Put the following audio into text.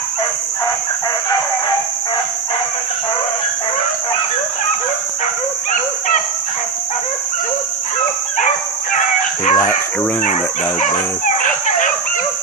He likes to run, that dog does.